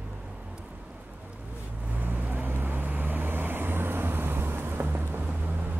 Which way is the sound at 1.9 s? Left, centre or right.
Right.